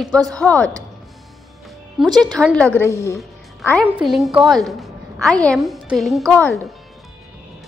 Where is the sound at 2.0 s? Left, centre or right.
Centre.